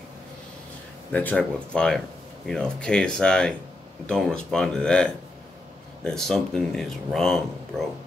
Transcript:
That track was fire. You know, if KSI don't respond to that, then something is wrong, bro.